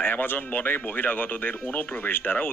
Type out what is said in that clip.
Amazon বনে বহিরাগতদের অনুপ্রবেশ দ্বারা।